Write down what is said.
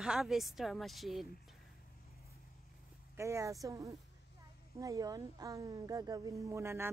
Harvester machine. Kaya so ngayon, ang gagawin muna namin.